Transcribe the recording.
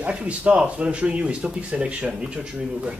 It actually starts, what I'm showing you is topic selection, literature review.